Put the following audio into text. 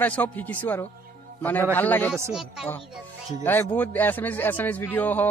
চব শিকিছোঁ আৰু মানে ভাল লাগে। আছো। তাই বহুত এছামিজ ভিডিঅ' হওক।